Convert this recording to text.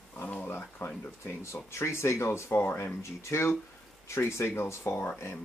And all that kind of thing. So 3 signals for MG2, 3 signals for